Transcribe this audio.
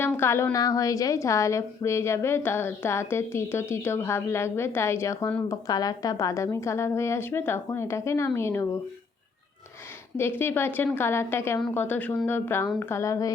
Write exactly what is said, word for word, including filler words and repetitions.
কালো না হয়ে যায়, তাহলে পুড়ে যাবে, তাতে তিতো তিতো ভাব লাগবে। তাই যখন কালারটা বাদামি কালার হয়ে আসবে তখন এটাকে নামিয়ে নেব। দেখতেই পাচ্ছেন কালারটা কেমন কত সুন্দর ব্রাউন কালার হয়ে।